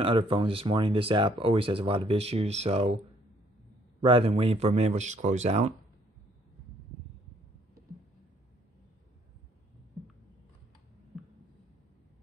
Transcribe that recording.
Other phones this morning, this app always has a lot of issues, so rather than waiting for a minute, let's just close out.